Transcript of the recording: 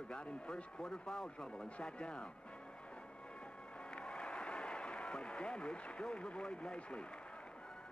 Got in first quarter foul trouble and sat down. But Dandridge filled the void nicely.